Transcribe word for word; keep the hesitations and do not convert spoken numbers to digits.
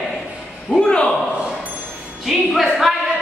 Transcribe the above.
uno, cinque spider.